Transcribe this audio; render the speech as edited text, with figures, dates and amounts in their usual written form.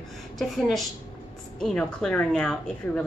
to finish, you know, clearing out if you really